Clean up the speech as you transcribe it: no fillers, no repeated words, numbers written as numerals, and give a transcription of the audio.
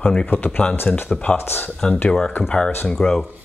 when we put the plants into the pots and do our comparison grow.